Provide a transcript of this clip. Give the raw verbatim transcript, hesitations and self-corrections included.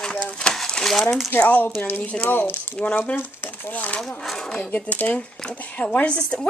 You got him? Here, I'll open them and you say the No. names. You want to open them? Yeah. Hold on, hold on. Wait, wait. Okay, get the thing. What the hell? Why is this? What?